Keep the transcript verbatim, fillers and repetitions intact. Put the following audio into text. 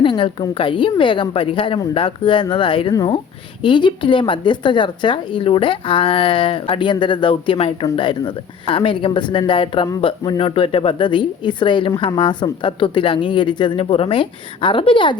പ്രശ്നങ്ങൾക്കും കഴിയും വേഗം പരിഹാരമുണ്ടാക്കുക എന്നതായിരുന്നു ഈജിപ്തിലെ മധ്യസ്ഥ ചർച്ചയിലൂടെ അടിയന്തര ദൗത്യമായിട്ടുണ്ടായിരുന്നത്. അമേരിക്കൻ പ്രസിഡന്റായ ട്രംപ് മുന്നോട്ട് വച്ച പദ്ധതി ഇസ്രയേലും ഹമാസും തത്വത്തിൽ അംഗീകരിച്ചതിന് പുറമെ അറബ് രാജ്യ.